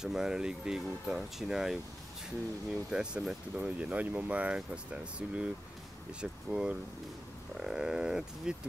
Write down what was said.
Már elég régóta csináljuk, mióta eszemet tudom, ugye nagymamánk, aztán szülők, és akkor hát vittük.